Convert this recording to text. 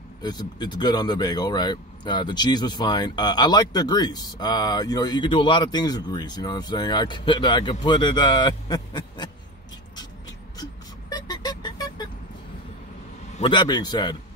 It's good on the bagel, right? The cheese was fine. I like the grease. You know, you could do a lot of things with grease. You know what I'm saying? I could put it. With that being said,